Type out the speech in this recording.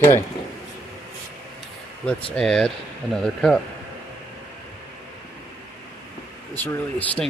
Okay, let's add another cup. This really stinks.